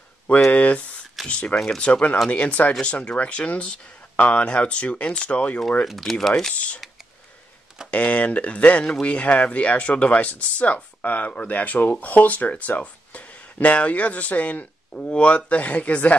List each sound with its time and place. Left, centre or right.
0.5 s speech: left
5.9 s speech: centre
7.9 s speech: left